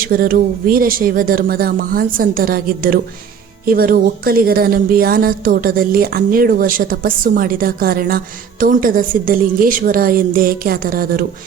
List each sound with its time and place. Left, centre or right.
0.0 s a woman's voice: right